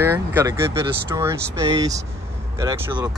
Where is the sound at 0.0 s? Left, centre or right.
Centre.